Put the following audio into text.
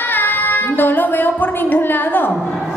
No lo veo por ningún lado.